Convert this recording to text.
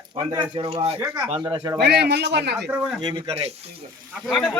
1500 रुपये, 1500 रुपये. ये भी करे.